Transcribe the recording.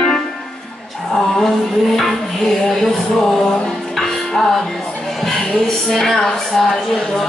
I've been here before. I was pacing outside your door.